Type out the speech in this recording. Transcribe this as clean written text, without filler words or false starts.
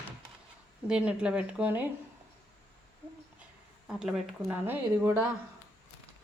దీన్ని ఇట్లా పెట్టుకొని అట్లా పెట్టుకున్నాను. ఇది కూడా.